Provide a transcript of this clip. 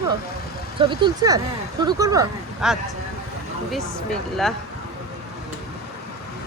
ছবি তুলছেন? শুরু করবো? আচ্ছা, বিসমিল্লাহ।